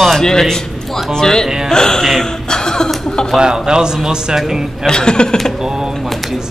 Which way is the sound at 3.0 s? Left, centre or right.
Left.